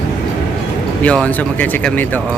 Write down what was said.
Yon, so magche-check kami doon.